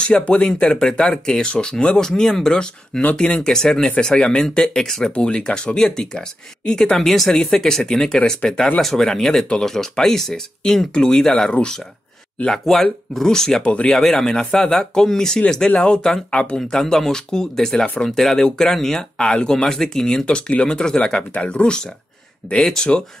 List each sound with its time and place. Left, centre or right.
0.0 s speech: centre
13.9 s speech: centre
16.5 s speech: centre
20.2 s speech: left